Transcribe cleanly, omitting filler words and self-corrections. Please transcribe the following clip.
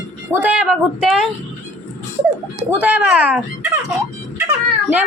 কোথায় আবার ঘুরতে? কোথায় আবার?